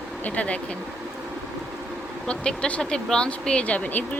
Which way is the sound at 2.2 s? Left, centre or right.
Centre.